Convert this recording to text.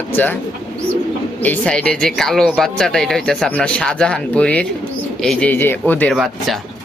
বাচ্চা। এই সাইডে যে কালো বাচ্চাটা, এটা হইতেছে আপনার শাহজাহানপুরীর, এই যে ওদের বাচ্চা।